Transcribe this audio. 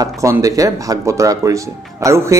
7খন দেশে ভাগ বতৰা কৰিছে। আৰু সেই